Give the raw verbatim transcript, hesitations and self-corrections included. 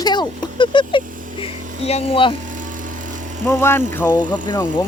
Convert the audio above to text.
แล้ว ยังวะ เมื่อวานเขาครับพี่น้องผม